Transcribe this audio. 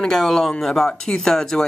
Going to go along about 2/3 away.